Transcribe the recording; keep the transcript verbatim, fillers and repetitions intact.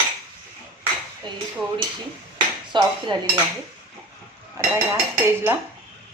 तर ही थोडीशी सॉफ्ट झालेली आहे. आता ह्या स्टेजला.